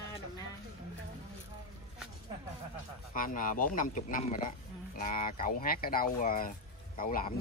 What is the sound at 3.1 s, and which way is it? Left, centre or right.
Speech, left.